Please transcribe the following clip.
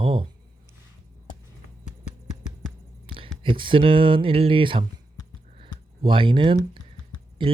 X는 1, 2, 3, Y는 1,